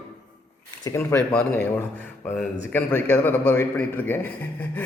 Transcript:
Chicken fry பாருங்கள் எவ்வளோ. Chicken ஃப்ரைக்காக தான் ரொம்ப வெயிட் பண்ணிகிட்ருக்கேன்.